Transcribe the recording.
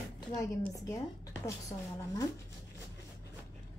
Tuvagimizga tuproq solib olaman.